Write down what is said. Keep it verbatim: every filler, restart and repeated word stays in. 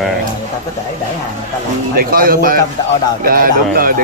Người ta có thể để hàng người ta làm để coi mua xong người ta order. À, đúng rồi.